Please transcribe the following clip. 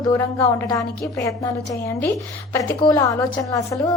దూరంగా ఉండటానికి ప్రయత్నాలు చేయండి. ప్రతికూల ఆలోచనలు అసలు